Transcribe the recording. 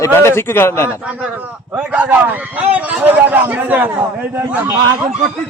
এই ব্যান্ডটা ঠিক করে নেন।